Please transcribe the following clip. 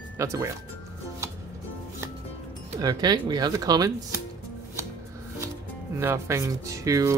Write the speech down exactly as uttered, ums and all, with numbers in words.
That's a whale. Okay, we have the commons. Nothing too